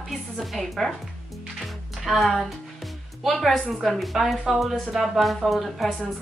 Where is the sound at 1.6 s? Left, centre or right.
Centre.